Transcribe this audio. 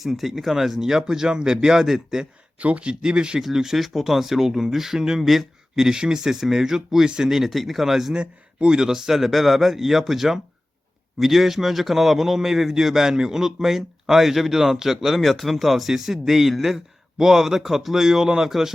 Teknik analizini yapacağım ve bir adet de çok ciddi bir şekilde yükseliş potansiyeli olduğunu düşündüğüm bir bilişim hissesi mevcut. Bu hissenin de yine teknik analizini bu videoda sizlerle beraber yapacağım. Videoya geçmeden önce kanala abone olmayı ve videoyu beğenmeyi unutmayın. Ayrıca videoda anlatacaklarım yatırım tavsiyesi değildir. Bu arada katıla üye olan arkadaşlar